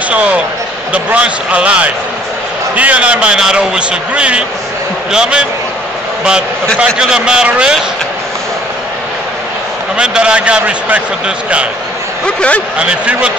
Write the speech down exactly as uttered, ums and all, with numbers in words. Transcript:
Of the Bronx alive. He and I might not always agree, you know what I mean? But the fact of the matter is, I mean that I got respect for this guy. Okay. And if he were